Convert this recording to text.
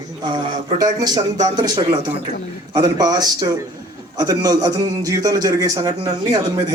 Protagonist దాంతోనే struggle అవుతూ ఉంటాడు. అతని పాస్ట్, అతని జీవితంలో జరిగే సంఘటనల్ని అతని మీద.